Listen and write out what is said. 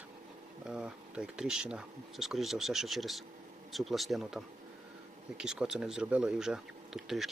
Так як тріщина, це скоріш за все, що через цю пластину там якийсь коцанець зробило і вже тут трішки.